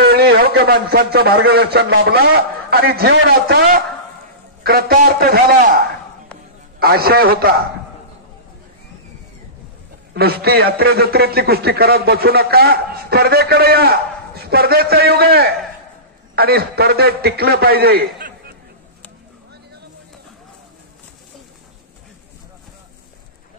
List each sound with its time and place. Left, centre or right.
0.0 s a man's voice: right
10.1 s a man's voice: right